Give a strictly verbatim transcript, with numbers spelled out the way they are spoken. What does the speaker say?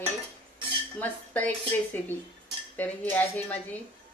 मस्त एक रेसिपी. तर ही आहे माझी.